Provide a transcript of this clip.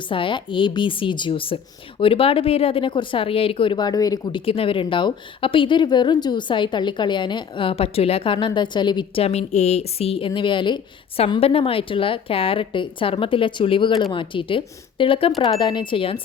ജ്യൂസായ ABC juice. ഒരുപാട് പേര് അതിനെക്കുറിച്ച് അറിയായിരിക്കും, ഒരുപാട് പേര് കുടിക്കുന്നവരുണ്ടാവും. അപ്പോൾ ഇതൊരു വെറും ജ്യൂസായി തള്ളിക്കളയാൻ പറ്റില്ല. കാരണം എന്താ വെച്ചാൽ vitamin A, C എന്നിവയാൽ സമ്പന്നമായിട്ടുള്ള ക്യാരറ്റ് ചർമ്മത്തിലെ ചുളിവുകൾ മാറ്റിയിട്ട് തിളക്കം പ്രാധാന്യം ചെയ്യാൻ.